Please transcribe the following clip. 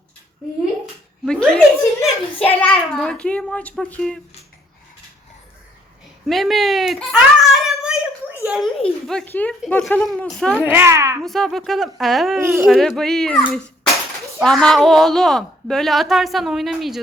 Hı? Bakayım. Bunun içinde bir şeyler var. Bakayım, aç bakayım. Mehmet. Aa, arabayı bu yemiş. Bakayım. Bakalım Musa. Musa bakalım. Aa, arabayı yemiş. Ama oğlum böyle atarsan oynamayacağız.